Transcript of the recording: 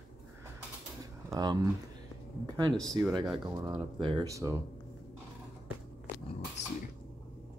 You can kind of see what I got going on up there, so let's see.